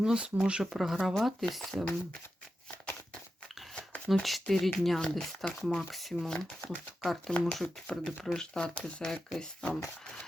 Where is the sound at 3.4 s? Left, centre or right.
Centre.